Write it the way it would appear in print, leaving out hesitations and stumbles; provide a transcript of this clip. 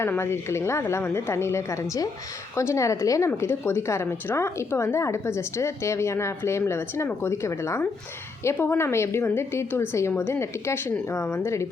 மாதிரி இருக்கு இல்லைங்களா, அதெல்லாம் வந்து தண்ணியில் கரைஞ்சி கொஞ்ச நேரத்துலேயே நமக்கு இது கொதிக்க ஆரம்பிச்சிடும். இப்போ வந்து அடுப்பை ஜஸ்ட்டு தேவையான ஃப்ளேமில் வச்சு நம்ம கொதிக்க விடலாம். எப்போவும் நம்ம எப்படி வந்து டீ தூள் செய்யும் போது இந்த டிகாஷன் வந்து ரெடி.